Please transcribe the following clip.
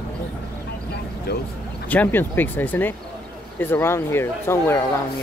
Joe's? Champions Pizza, isn't it? It's around here, somewhere around here.